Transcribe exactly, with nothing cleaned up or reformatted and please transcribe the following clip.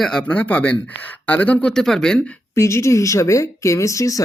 আপনারা পাবেন। আবেদন করতে পারবেন পিজিটি হিসাবে কেমিস্ট্রি।